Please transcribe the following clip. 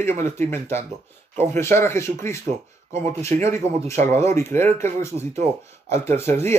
Yo me lo estoy inventando. Confesar a Jesucristo como tu Señor y como tu Salvador y creer que Él resucitó al tercer día.